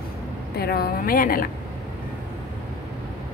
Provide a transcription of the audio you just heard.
Pero mamaya na lang.